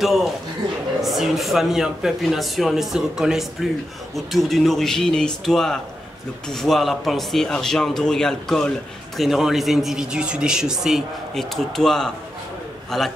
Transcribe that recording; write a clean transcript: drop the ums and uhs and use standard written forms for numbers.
Tort. Si une famille, un peuple, une nation ne se reconnaissent plus autour d'une origine et histoire, le pouvoir, la pensée, argent, drogue et alcool traîneront les individus sur des chaussées et trottoirs. À la